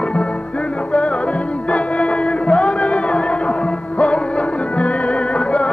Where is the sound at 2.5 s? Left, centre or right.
Left.